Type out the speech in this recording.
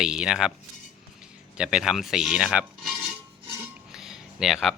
สีนะครับ จะไปทำสีนะครับ เนี่ยครับ